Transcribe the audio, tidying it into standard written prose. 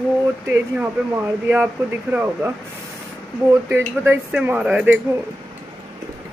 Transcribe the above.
बहुत तेज यहाँ पे मार दिया, आपको दिख रहा होगा, बहुत तेज, पता है इससे मारा है देखो।